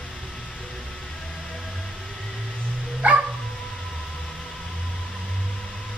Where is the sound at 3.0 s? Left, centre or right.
Right.